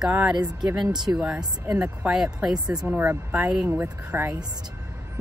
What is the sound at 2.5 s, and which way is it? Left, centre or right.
Speech, right.